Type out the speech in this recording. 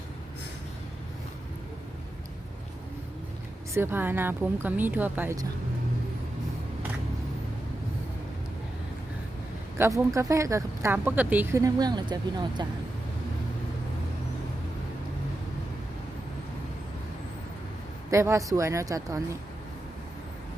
เสื้อผ้าหน้าผมก็มีทั่วไปจ้ะ กาฟงกาแฟก็ตามปกติคือในเมืองแหละจ้ะพี่น้องจ้ะ แต่ว่าสวยนะจ้ะตอนนี้